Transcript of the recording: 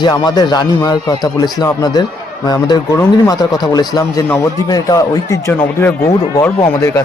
যে আমাদের রানীমার কথা বলেছিলাম আপনাদের, আমাদের গৌরাঙ্গিনী মাতার কথা বলেছিলাম যে নবদ্বীপের এটা ঐতিহ্য, নবদ্বীপের গর্ব আমাদের কাছে।